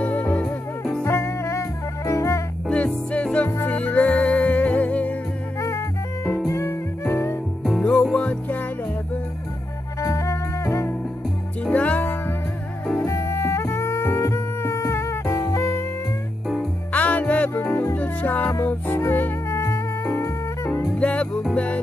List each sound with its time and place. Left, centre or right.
0.0 s music: centre
1.0 s music: left
2.7 s music: centre
3.4 s music: left
5.6 s music: left
7.8 s music: centre
9.9 s music: left
11.6 s music: left
13.0 s music: left
16.9 s music: left
20.9 s music: centre